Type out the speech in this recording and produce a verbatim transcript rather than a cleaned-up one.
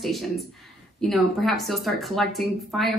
Stations. You know, perhaps you'll start collecting fire.